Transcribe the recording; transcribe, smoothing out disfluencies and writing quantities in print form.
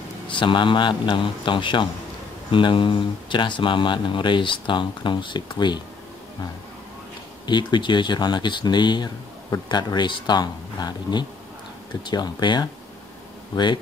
សមាមាត្រនឹងតង់ស្យុងនិងច្រាសសមាមាត្រនឹង résistance ក្នុងសៀគ្វីបាទ I គឺជាចរន្តអគ្គិសនីរត់កាត់ résistance បាទដូចនេះគឺជាអំពែ V។